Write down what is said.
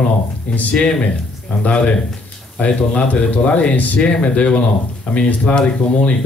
Insieme andare alle tornate elettorali e insieme devono amministrare i comuni.